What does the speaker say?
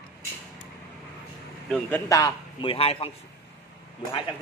Đường kính ta 12 phân, 12 cm.